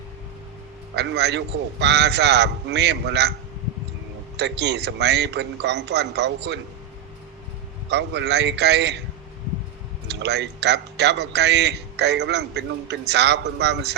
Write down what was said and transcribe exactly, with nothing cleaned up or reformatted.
ฝันว่าอยู่โคกปลาซาเมมหมดละ ตะกี้สมัยเพิ่นกองฟ้อนเผาคน เขาเพิ่นไล่ไก่ ไล่กลับจับเอาไก่ไก่กำลังเป็นหนุ่มเป็นสาวเพิ่นว่ามัน